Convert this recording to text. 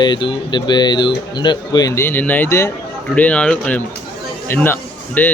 5, 75 ఉండే పోయింది. నిన్న అయితే టుడే నాడు, నిన్న అంటే.